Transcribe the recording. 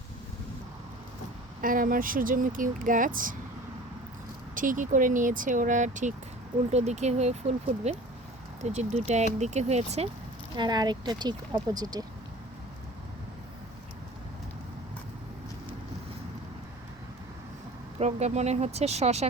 আর আমার সূর্যমুখী গাছ ঠিকই করে নিয়েছে, ওরা ঠিক উল্টো দিকে হয়ে ফুল ফুটবে। তো যে দুটা একদিকে হয়েছে আর আরেকটা ঠিক অপোজিটে। প্রজ্ঞা মনে হচ্ছে শশা।